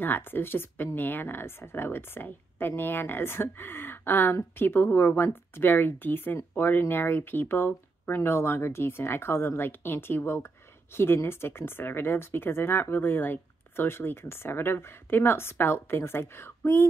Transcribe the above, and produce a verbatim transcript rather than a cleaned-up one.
Nuts. It was just bananas, as I would say. Bananas. Um, people who were once very decent, ordinary people, were no longer decent. I call them like anti-woke, hedonistic conservatives because they're not really like socially conservative. They might spout things like, we